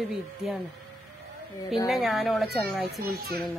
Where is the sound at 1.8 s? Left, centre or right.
Centre.